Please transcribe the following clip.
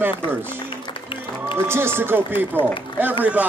Members, logistical people, everybody.